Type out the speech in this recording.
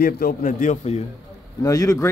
Be able to open a deal for you. You know, you're the great.